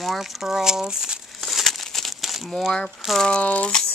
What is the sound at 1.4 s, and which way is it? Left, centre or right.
Crumpling, centre.